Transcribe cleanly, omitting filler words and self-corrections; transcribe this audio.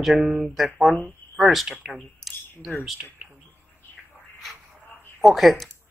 Tangent, that one. Where is step tangent? There is step tangent. Okay.